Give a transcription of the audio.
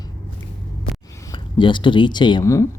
Just reach అయ్యాము.